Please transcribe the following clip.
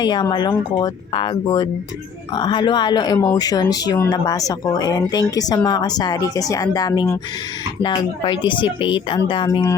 Malungkot, pagod, halo-halo emotions yung nabasa ko. And thank you sa mga kasari kasi ang daming nag-participate, ang daming